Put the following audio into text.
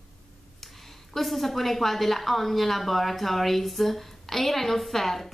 Questo sapone qua della Omnia Laboratories era in offerta.